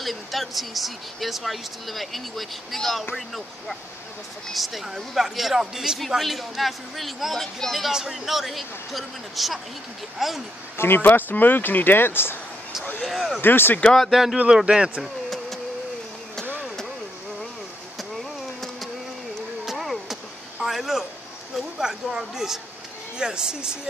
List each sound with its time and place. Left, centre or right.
0.0 s speech: centre
7.9 s speech: centre
10.8 s speech: left
13.0 s speech: centre
13.4 s speech: left
13.8 s speech: centre
14.1 s a woman's voice: centre
14.4 s a woman's voice: centre
15.0 s a sound: centre
18.1 s a sound: centre
21.5 s a woman's voice: centre